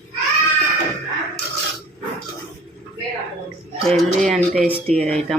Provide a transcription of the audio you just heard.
Healthy and tasty item.